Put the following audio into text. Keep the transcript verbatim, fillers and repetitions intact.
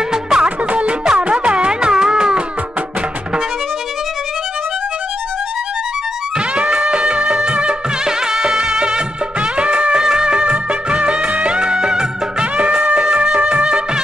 பாட்டு சொல்லி தர வேணாம்.